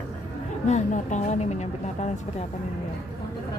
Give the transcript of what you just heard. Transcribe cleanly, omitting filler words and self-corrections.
Nah, Natalan nih, menyambut Natalan seperti apa nih ya?